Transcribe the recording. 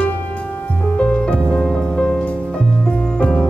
(no speech)